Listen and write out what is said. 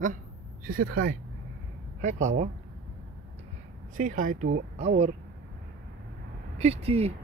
She said hi. Hi, Klava. Say hi to our 50.